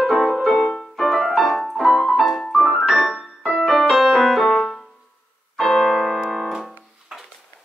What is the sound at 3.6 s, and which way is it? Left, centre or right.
Music, centre.